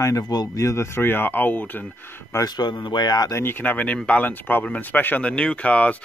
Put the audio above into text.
Kind of, well, the other three are old and most of them on the way out. Then you can have an imbalance problem, and especially on the new cars.